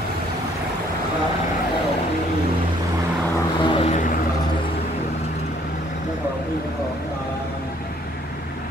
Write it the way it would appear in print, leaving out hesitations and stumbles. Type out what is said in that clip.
พระเจ้าที่ เจ้าสิ่งบารมี เจ้าของที่เจ้าของทาง